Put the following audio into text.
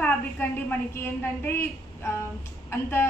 Fabric అండి. మనకి ఏంటంటే అంత.